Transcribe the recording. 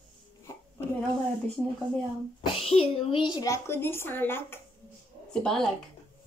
Oui, mais là, on va à la piscine d'Aquabéarn. Oui, je la connais, c'est un lac. C'est pas un lac.